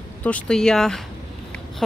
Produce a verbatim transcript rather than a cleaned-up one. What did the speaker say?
То, что я.